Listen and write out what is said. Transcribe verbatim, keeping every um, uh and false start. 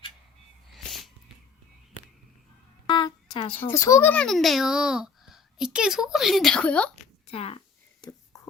자, 소금. 자, 소금을 넣는데요. 액계에 소금을 넣는다고요? 자, 넣고.